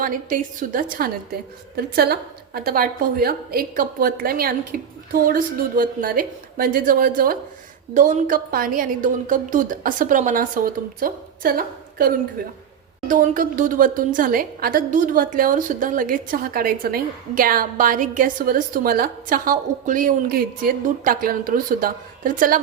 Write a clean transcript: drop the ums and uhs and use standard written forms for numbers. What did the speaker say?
आणि टेस्टसुद्धा छान येते. तर चला आता वाट पाहूया. 1 कप वतलाय मी, आणखी थोडंसं दूध वतणार आहे, म्हणजे जवळजवळ 2 कप पाणी आणि 2 कप दूध असं प्रमाण असावं तुमचं. चला करून घेऊया. 2 कप दूध वतून झाले. आता दूध वतल्यावर सुद्धा लगेच चहा काढायचा नाही, बारीक गॅसवरच तुम्हाला चहा उकळी येऊन घ्यायची आहे दूध टाकल्यानंतर सुद्धा. तर चला.